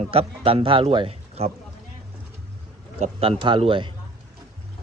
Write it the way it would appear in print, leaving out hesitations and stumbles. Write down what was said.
กัปตันพารวยครับ กัปตันพารวย